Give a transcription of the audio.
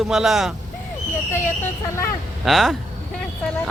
तुम्हाला. येतो येतो, चला. हा. चला.